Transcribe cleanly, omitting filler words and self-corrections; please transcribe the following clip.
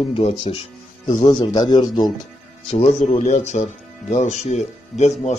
Доацаш, из лазар дӀадерзадолда. Цу лазаро лаьцар Дала ше деза.